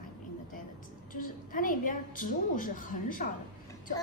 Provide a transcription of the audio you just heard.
In the desert，就是它那边植物是很少的。就。